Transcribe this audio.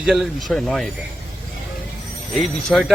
বিষয় নয় এটা। এই বিষয়টা।